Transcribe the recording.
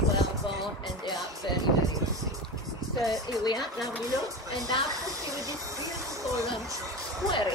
Well born, and they are very, very lovely. So here we are, lovely look, and I put you with this beautiful square.